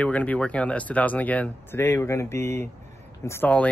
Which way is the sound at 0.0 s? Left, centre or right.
Centre.